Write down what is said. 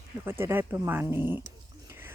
แล้วก็จะได้ประมาณนี้